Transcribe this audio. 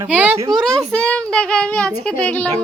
হ্যাঁ, পুরো সেম দেখা, আমি আজকে দেখলাম।